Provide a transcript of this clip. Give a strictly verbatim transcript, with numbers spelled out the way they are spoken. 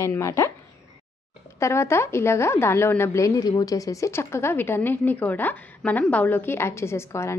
అన్నమాట. తర్వాత ఇలాగా దానిలో ఉన్న బ్లేడ్ని రిమూవ్ చేసేసి చక్కగా వీటన్నిటిని కూడా మనం బౌల్లోకి యాడ్ చేసేసుకోవాలండి.